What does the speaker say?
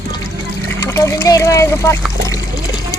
ఒక బిందె 25 రూపాయలు.